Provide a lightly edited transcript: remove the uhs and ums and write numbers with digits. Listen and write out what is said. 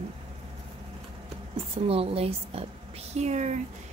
Some little lace up here.